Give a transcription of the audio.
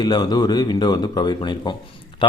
வந்து ஒரு விண்டோ வந்து ப்ரொவைட் பண்ணியிருக்கோம்.